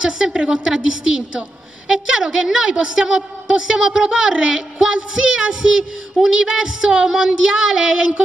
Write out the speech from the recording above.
Ci ha sempre contraddistinto. È chiaro che noi possiamo proporre qualsiasi universo mondiale.